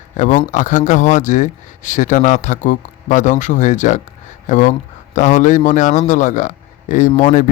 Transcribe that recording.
এবং আকাঙ্ক্ষা হওয়া যে সেটা না থাকুক বা ধ্বংস হয়ে যাক, এবং তাহলেই মনে আনন্দ লাগা। এই মনে।